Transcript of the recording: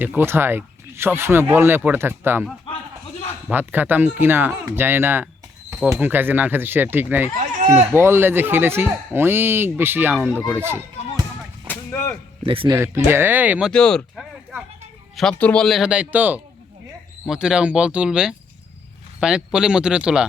যে কোথায় সবসময় বল নিয়ে পড়ে থাকতাম, ভাত খাতাম কি না জানি না, কখন খাইছি না খাইছি সে ঠিক নাই, কিন্তু বল নিয়ে যে খেলেছি অনেক বেশি আনন্দ করেছি। দেখছেন প্লেয়ার, এই মতিউর, সব তোর বল এসে দায়িত্ব। মতিউর এখন বল তুলবে, পানিতে পড়লে মতিউরে তোলা।